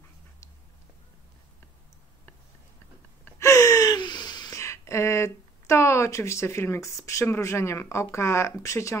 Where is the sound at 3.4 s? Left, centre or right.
Left.